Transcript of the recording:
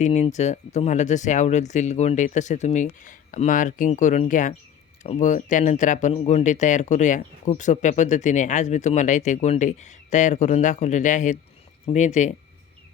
3 inch. तुम्हाला जसे आवडतील गोंडे तसे तुम्ही मार्किंग करून घ्या व त्यानंतर आपण गोंडे तयार करूया. खूप सोप्या पद्धतीने आज मी तुम्हाला इथे गोंडे तयार करून दाखवलेले आहेत. मी इथे.